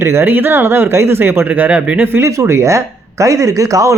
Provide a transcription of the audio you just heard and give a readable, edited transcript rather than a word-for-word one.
இருக்காரு. இதனால தான் இவர் கைது செய்யப்பட்டிருக்காரு அப்படின்னு பிலிப்ஸுடைய கைதிற்கு காவல்.